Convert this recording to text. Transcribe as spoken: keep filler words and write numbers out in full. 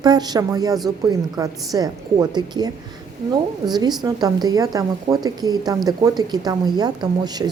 Перша моя зупинка — це котики. Ну, звісно, там, де я, там і котики, і там, де котики, там і я, тому що.